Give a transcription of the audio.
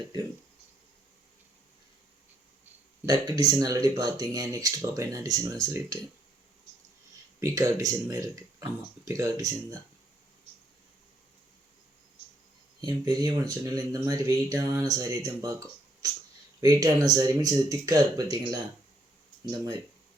இருக்குது. டக்கு design already பார்த்தீங்க. நெக்ஸ்ட் பார்ப்போம் என்ன டிசைன் சொல்லிட்டு. பீகாக் டிசைன் மாதிரி இருக்குது. ஆமாம், பீகாக் டிசைன் தான். என் பெரியவன் சொன்னால இந்த மாதிரி வெயிட்டான சாரியை தான் பார்க்கும். வெயிட்டான சாரி மீன்ஸ் இது திக்காக இருக்குது பார்த்தீங்களா, இந்த மாதிரி.